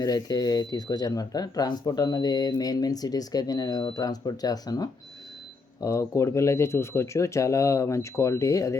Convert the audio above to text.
అయితే తీసుకొచ్చాను అనమాట. ట్రాన్స్పోర్ట్ అన్నది మెయిన్ మెయిన్ సిటీస్కి అయితే నేను ట్రాన్స్పోర్ట్ చేస్తాను. కోడిపిల్ల అయితే చూసుకోవచ్చు, చాలా మంచి క్వాలిటీ. అదే.